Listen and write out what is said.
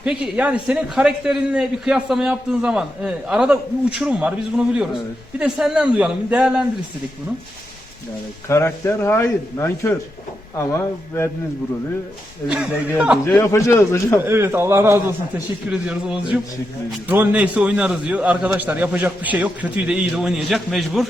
Peki yani senin karakterinle bir kıyaslama yaptığın zaman arada bir uçurum var. Biz bunu biliyoruz. Evet. Bir de senden duyalım. Bir değerlendir istedik bunu. Yani karakter hain, nankör. Ama verdiniz bu rolü. Elimizden geldiğince yapacağız hocam. Evet, Allah razı olsun. Teşekkür ediyoruz Oğuzcuğum. Teşekkür ediyorum. Rol neyse oynarız diyor. Arkadaşlar yapacak bir şey yok. Kötüyü de iyi de oynayacak mecbur.